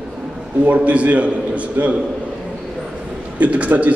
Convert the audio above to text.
У артезиана, то есть, да, это, кстати,